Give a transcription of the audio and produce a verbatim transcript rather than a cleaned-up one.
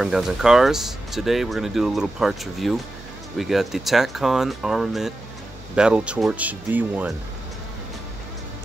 Guns and Cars. Today we're going to do a little parts review. We got the TacCon Armament Battle Torch V one.